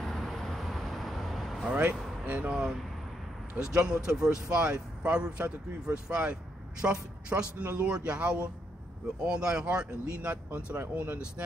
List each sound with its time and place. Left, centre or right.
0.0 s vehicle: centre
1.6 s speech: right
1.9 s speech: right
2.5 s speech: centre; by 10.8 s right